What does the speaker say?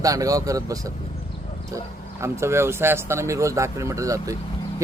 दांडगाव करत बसत नाही. तर आमचा व्यवसाय असताना मी रोज 10 किलोमीटर जातोय.